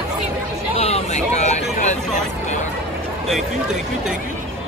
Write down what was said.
Oh my God. Thank you, thank you, thank you.